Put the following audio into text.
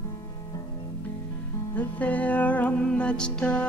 There on that